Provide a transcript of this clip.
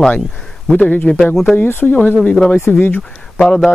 Online. Muita gente me pergunta isso e eu resolvi gravar esse vídeo para dar